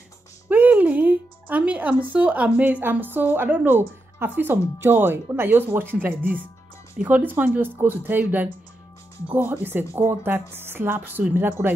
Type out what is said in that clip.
Really? I mean, I'm so amazed. I don't know. I feel some joy when I just watch things like this. Because this one just goes to tell you that God is a God that slaps you with miracle.